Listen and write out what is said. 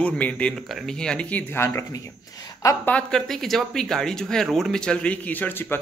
Maintain करनी है, यानी कि ध्यान रखनी है। अब बात करते हैं कि जब आपकी गाड़ी जो है रोड में चल रही, कीचड़ चिपक।